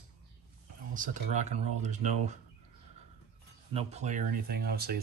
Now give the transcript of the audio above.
All set to rock and roll. There's no play or anything. Obviously,